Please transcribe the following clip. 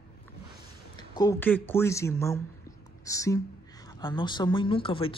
Qualquer coisa, irmão. Sim, a nossa mãe nunca vai.